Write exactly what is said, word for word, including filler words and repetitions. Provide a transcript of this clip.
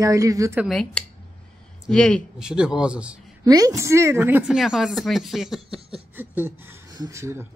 Ele viu também. E aí? Enchi de rosas. Mentira, nem tinha rosas pra encher. Mentira.